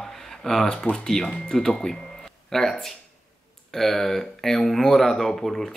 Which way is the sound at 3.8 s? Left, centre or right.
Centre.